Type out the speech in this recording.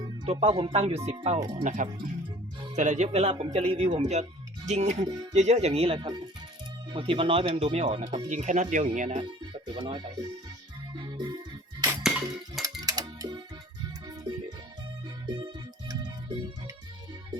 ตัวเป้าผมตั้งอยู่10เป้านะครับ แต่ละเยอะเวลาผมจะรีวิวผมจะยิง เยอะๆอย่างนี้แหละครับ บางทีมันน้อยไปมันดูไม่ออกนะครับ ยิงแค่นัดเดียวอย่างเงี้ยนะก็ถือว่าน้อยไป ครับ โอเค